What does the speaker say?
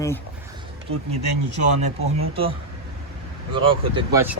Тут ніде нічого не погнуто. Горохотик, бачите.